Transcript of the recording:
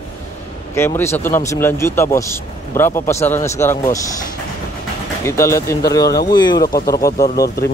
Camry 169 juta bos. Berapa pasarannya sekarang bos? Kita lihat interiornya. Wih, udah kotor-kotor, door trim.